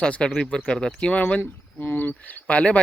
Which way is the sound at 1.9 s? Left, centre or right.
Left.